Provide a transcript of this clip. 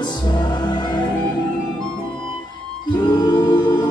Zwei.